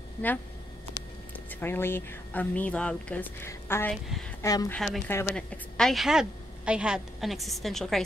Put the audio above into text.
No, it's finally a me vlog because I am having kind of an I had an existential crisis.